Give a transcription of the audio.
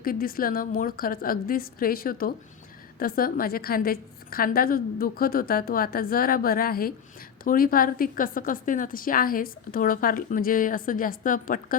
दिसलं ना, मूड खरंच अगदीच फ्रेश होतो. तसं माझ्या खांदा जो दुखत होता तो आता जरा बरा आहे. थोडीफार ती कसं कसते ना तशी आहेच थोडंफार, म्हणजे असं जास्त पटकन.